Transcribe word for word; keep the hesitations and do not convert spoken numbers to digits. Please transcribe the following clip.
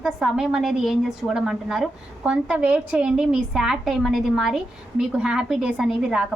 సమయం అనేది ఏం చేసి చూడమంటున్నారు. కొంత వెయిట్ చేయండి, మీ సాడ్ టైం అనేది మారి మీకు హ్యాపీ డేస్ అనేవి రాక.